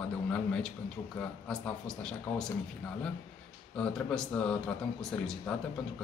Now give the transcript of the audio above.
De un alt meci, pentru că asta a fost așa ca o semifinală. Trebuie să tratăm cu seriozitate, pentru că